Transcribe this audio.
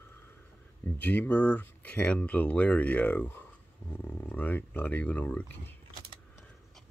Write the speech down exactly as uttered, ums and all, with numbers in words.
Jeimer Candelario. All right, not even a rookie.